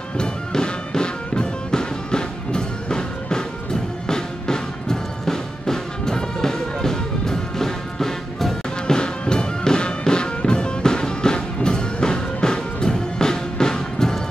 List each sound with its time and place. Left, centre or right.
0.2 s music: centre
8.8 s music: left